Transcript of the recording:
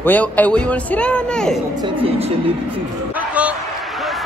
Well, hey, where you want to sit down at? So Tete cheerleader too.